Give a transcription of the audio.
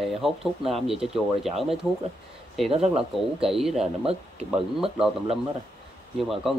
Hốt thuốc nam về cho chùa rồi chở mấy thuốc đó, thì nó rất là cũ kỹ rồi, nó mất bẩn mất đồ tùm lum hết rồi. Nhưng mà có.